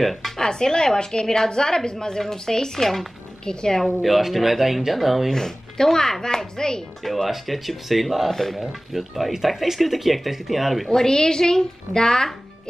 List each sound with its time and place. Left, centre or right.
0.0 s speech: centre
0.4 s speech: centre
4.0 s speech: centre
5.3 s speech: centre
7.2 s speech: centre
8.5 s speech: centre
11.0 s speech: centre